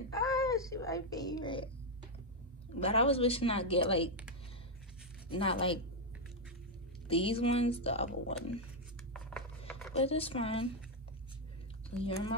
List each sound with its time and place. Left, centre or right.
0.1 s speech: centre
2.8 s speech: centre
5.3 s speech: centre
7.1 s speech: centre
9.9 s speech: centre
12.0 s speech: centre